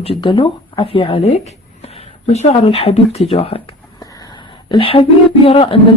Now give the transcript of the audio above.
الدلو، عافية عليك. مشاعر الحبيب تجاهك. الحبيب يرى أن.